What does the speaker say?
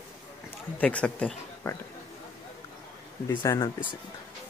देख सकते हैं pattern, designer piece.